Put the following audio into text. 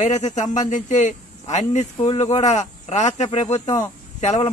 Virus సంబంధించి అన్ని స్కూళ్లు కూడా రాష్ట్ర ప్రభుత్వం సెలవులు.